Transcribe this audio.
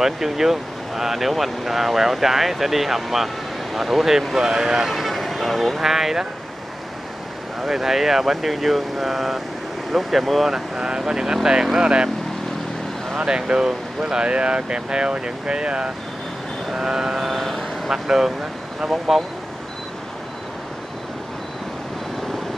Bến Chương Dương. Nếu mình quẹo trái sẽ đi hầm Thủ Thiêm về quận 2 đó. Thì thấy bến Chương Dương lúc trời mưa nè, có những ánh đèn rất là đẹp. Đó, đèn đường với lại kèm theo những cái mặt đường đó, nó bóng bóng.